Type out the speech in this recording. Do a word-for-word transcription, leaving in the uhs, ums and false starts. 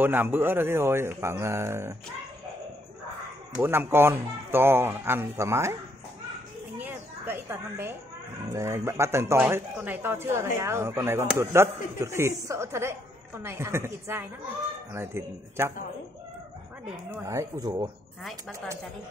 Làm bữa đó thế thôi, khoảng bốn năm con to ăn thoải mái. Anh nghĩ bẫy toàn con bé. Đây, anh bắt tầng to hết. Con này to chưa cả nhà ơi? Con này con chuột đất, chuột thịt. Sợ thật đấy. Con này ăn thịt dài lắm này. Con này thịt chắc. Quá đỉnh luôn. Đấy, ui dồi ôi. Đấy, bác Toàn chặt đi.